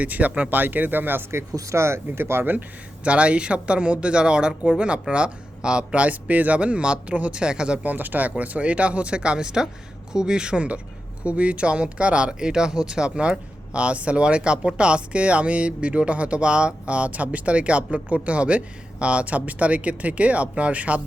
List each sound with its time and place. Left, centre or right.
0.0 s speech: right
1.3 s speech: right
2.4 s speech: right
3.0 s speech: right
7.9 s speech: right